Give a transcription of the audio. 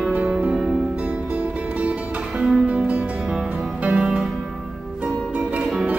(no speech)